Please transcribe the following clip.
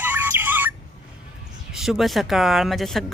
शुभ सकाळ माझ्या.